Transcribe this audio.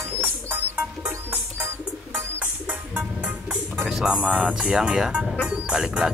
Oke, selamat siang ya. Balik lagi.